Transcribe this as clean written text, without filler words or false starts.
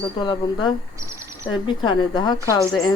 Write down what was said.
Dolabımda bir tane daha kaldı. En